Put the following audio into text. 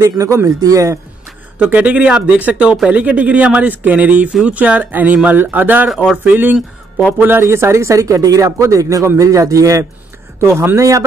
देखने को मिलती है। तो कैटेगरी आप देख सकते हो, पहली कैटेगरी हमारी स्कैनरी, future, animal, other और फीलिंग, पॉपुलर, ये सारी की सारी कैटेगरी आपको देखने को मिल जाती है। तो हमने यहाँ पर